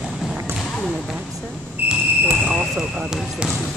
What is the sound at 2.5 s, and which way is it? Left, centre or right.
Speech, centre.